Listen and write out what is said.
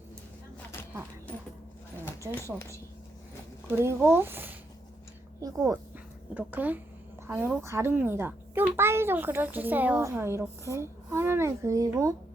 아, 이건 어쩔 수 없이. 그리고 이거 이렇게 반으로 가릅니다. 좀 빨리 좀 그려주세요. 그리고 자, 이렇게 화면에 그리고.